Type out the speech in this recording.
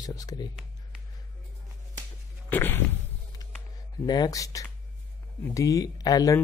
करेगी। Next, the Alan.